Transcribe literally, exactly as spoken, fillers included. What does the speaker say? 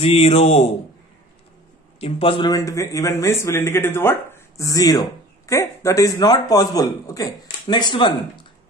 Zero. Impossible event, event means will indicate with what? Zero. Okay, that is not possible. Okay, next one.